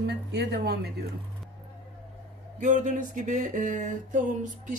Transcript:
Devam ediyorum. Gördüğünüz gibi tavuğumuz pişti.